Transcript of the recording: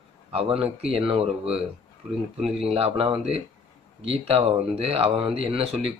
அவனுக்கு என்ன உறவு? புரிஞ்சுக்கிறீங்களா? அப்படின்னா வந்து கீதாவை வந்து அவன் வந்து என்ன சொல்லி